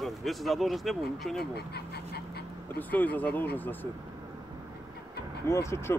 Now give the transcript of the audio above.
Если задолженность не было, ничего не было. Это все из-за задолженности за свет. Мы вообще что?